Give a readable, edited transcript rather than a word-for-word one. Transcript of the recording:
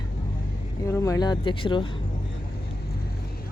ಇವರು ಮಹಿಳಾ ಅಧ್ಯಕ್ಷರು.